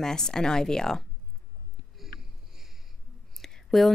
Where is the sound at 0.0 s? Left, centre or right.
Centre.